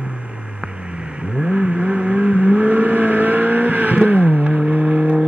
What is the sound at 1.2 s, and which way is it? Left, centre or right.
Vehicle, centre.